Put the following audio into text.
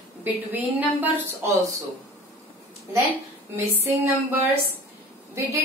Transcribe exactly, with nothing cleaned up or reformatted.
between numbers also. Then missing numbers. We did.